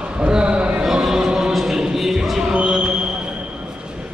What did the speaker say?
Рано, возможности, неэффективный удар.